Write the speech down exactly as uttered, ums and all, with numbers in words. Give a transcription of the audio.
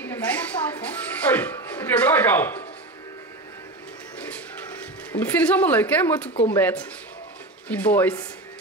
Ik ben bijna twaalf, hè? Hey, heb je gelijk al? Dat vinden ze allemaal leuk, hè? Mortal Kombat. Die boys.